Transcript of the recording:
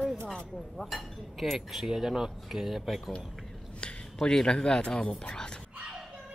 Keksiä ja nakkeja ja pekonia. Pojilla hyvät aamupalat.